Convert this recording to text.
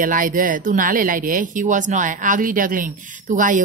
Realized သူနားလည်လိုက်တယ် he was not an ugly duckling. သူက